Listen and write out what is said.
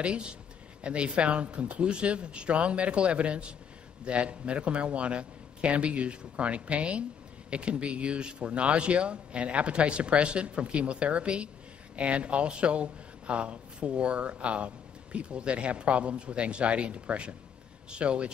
And they found conclusive, strong medical evidence that medical marijuana can be used for chronic pain. It can be used for nausea and appetite suppressant from chemotherapy, and also for people that have problems with anxiety and depression. So it's